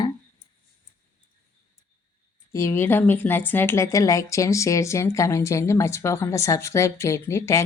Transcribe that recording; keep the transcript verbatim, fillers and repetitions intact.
ఈ వీడియో మీకు నచ్చినట్లయితే లైక్ చేయండి, షేర్ చేయండి, కామెంట్ చేయండి. మర్చిపోకుండా సబ్స్క్రైబ్ చేయండి. Thank.